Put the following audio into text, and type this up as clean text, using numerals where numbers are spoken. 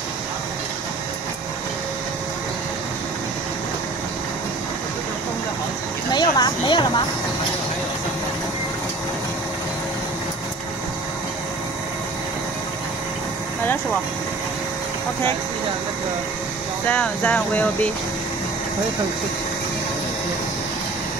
没有吗？没有了吗？还有上面。没了是吧？OK。 Then will be. 可以。